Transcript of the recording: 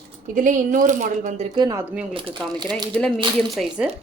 இதில் இன்னொரு மாடல் வந்திருக்கு, நான் அதுவுமே உங்களுக்கு காமிக்கிறேன். இதில் மீடியம் சைஸு.